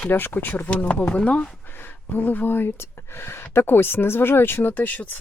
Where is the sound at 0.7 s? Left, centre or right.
Left.